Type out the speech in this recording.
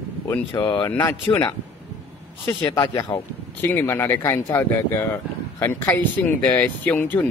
温泉那去呢。谢谢大家好，请你们来看这的很开心的乡村。